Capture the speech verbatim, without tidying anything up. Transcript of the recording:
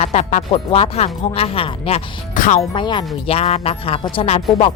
แต่ปรากฏว่าทางห้องอาหารเนี่ยเขาไม่อนุญาตนะคะ เพราะฉะนั้นปูบอก